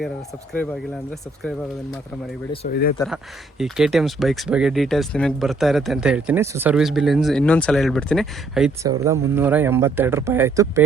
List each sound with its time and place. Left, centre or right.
2.6 s speech: left
3.6 s speech: centre